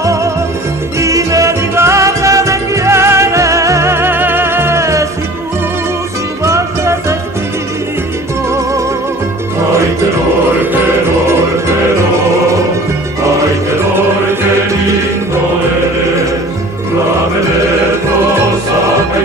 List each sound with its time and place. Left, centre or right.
0.9 s music: right
6.4 s music: right